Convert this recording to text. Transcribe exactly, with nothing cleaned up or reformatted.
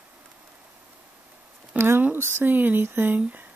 I don't see anything.